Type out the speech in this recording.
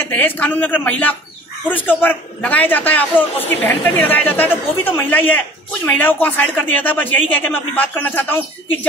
दहेज कानून में अगर महिला पुरुष के ऊपर लगाया जाता है, आपको उसकी बहन पे भी लगाया जाता है, तो वो भी तो महिला ही है। कुछ महिलाओं को साइड कर दिया जाता है। बस यही कह के मैं अपनी बात करना चाहता हूँ कि।